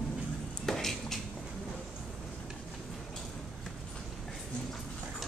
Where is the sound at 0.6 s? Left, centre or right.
Centre.